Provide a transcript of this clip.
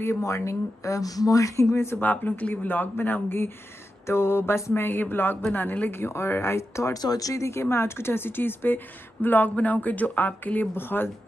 ये मॉर्निंग में सुबह आप लोगों के लिए व्लॉग बनाऊंगी, तो बस मैं ये व्लॉग बनाने लगी हूँ। और I thought सोच रही थी कि मैं आज कुछ ऐसी चीज़ पे व्लॉग बनाऊँ कि जो आपके लिए बहुत।